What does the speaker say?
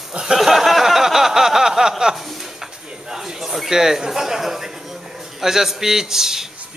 OK。あ、じゃあスピーチ。